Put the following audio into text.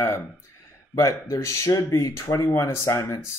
But there should be 21 assignments.